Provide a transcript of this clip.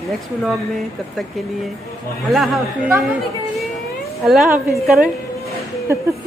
Next vlog में, तब तक के लिए अल्लाह हाफिज़। अल्लाह हाफिज़ करें।